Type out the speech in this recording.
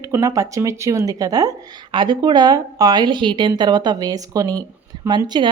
పెట్టుకున్న పచ్చిమిర్చి ఉంది కదా, అది కూడా ఆయిల్ హీట్ అయిన తర్వాత వేసుకొని మంచిగా.